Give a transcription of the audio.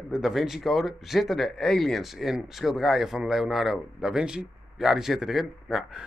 De Da Vinci Code. Zitten er aliens in schilderijen van Leonardo da Vinci? Ja, die zitten erin. Ja.